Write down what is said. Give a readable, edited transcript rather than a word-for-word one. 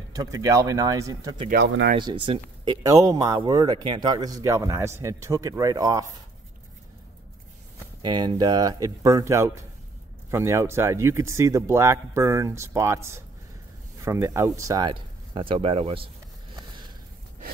Took the galvanizing, oh my word, I can't talk. This is galvanized, and took it right off. And it burnt out from the outside. You could see the black burn spots from the outside. That's how bad it was.